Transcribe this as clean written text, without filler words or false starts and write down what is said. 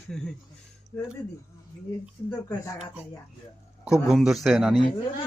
খুব ঘুম ধরছে নানি।